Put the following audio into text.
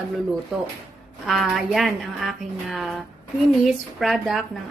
Nagluluto. Yan ang aking finished product ng